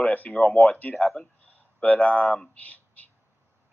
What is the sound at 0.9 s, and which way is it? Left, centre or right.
Speech, centre.